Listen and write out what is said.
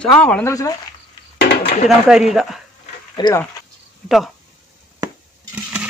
ആ വെള്ളം തിളച്ചേ. നമുക്ക് അരിയിടാം. അരിയിടാ കേട്ടോ.